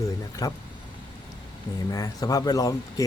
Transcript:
เลยนะครับ นี่เห็นไหมสภาพแวดล้อมเก